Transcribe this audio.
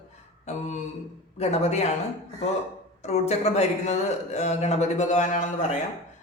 ഗണപതിയാണ്. അപ്പോൾ റൂട്ട് ചക്ര ഭരിക്കുന്നത് ഗണപതി ഭഗവാനാണെന്ന് പറയാം.